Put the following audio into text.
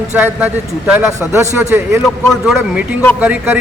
પંચાયતના જે ચૂંટાયેલા સદસ્યો છે એ લોકો જોડે મિટિંગો કરી કરી.